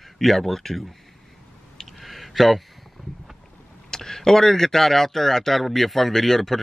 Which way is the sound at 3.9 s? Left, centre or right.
Centre.